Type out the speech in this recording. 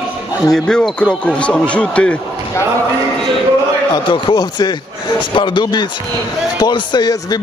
Nie było kroków, są rzuty. A to chłopcy z Pardubic. W Polsce jest.